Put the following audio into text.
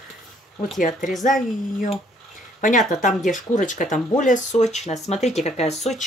Вот я отрезаю ее. Понятно, там, где шкурочка, там более сочная. Смотрите, какая сочная.